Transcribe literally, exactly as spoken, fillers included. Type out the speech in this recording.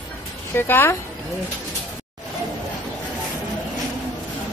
Sure ka?